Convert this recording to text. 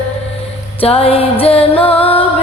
চাই যে।